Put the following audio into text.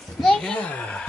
Yeah.